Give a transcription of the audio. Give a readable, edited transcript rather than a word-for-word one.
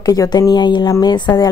Que yo tenía ahí en la mesa de